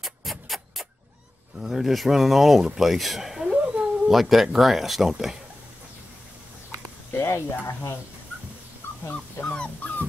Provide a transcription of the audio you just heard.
They're just running all over the place. Like that grass, don't they? There you are, Hank. Hank the monkey.